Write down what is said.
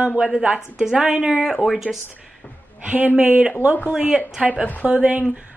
Whether that's designer or just handmade locally type of clothing.